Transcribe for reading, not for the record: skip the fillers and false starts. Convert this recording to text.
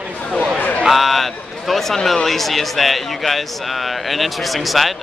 Thoughts on Milolii is that you guys are an interesting side.